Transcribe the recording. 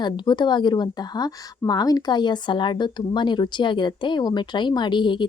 ಅದ್ಭುತವಾಗಿರುವಂತಹ ಮಾವಿನಕಾಯಿಯ salad ತುಂಬಾ ರುಚಿಯಾಗಿರುತ್ತೆ. ಒಮ್ಮೆ ಟ್ರೈ ಮಾಡಿ ಹೇಗೆ.